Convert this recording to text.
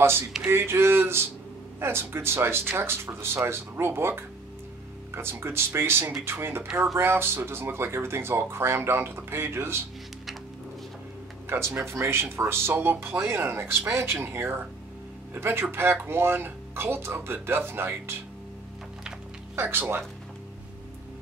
Glossy pages and some good sized text for the size of the rulebook. Got some good spacing between the paragraphs so it doesn't look like everything's all crammed onto the pages. Got some information for a solo play and an expansion here. Adventure Pack 1, Cult of the Death Knight. Excellent.